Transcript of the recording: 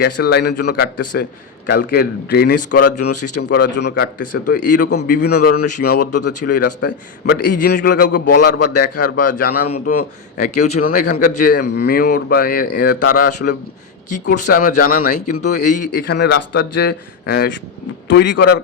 গ্যাসের লাইনের জন্য কাটতেছে, কালকে ড্রেনেজ করার জন্য, সিস্টেম করার জন্য কাটতেছে। তো এইরকম বিভিন্ন ধরনের সীমাবদ্ধতা ছিল এই রাস্তায়। বাট এই জিনিসগুলো কাউকে বলার বা দেখার বা জানার মতো কেউ ছিল না। এখানকার যে মেয়র বা তারা আসলে কি করছে আমার জানা নাই, কিন্তু এই এখানে রাস্তার যে তৈরি করার।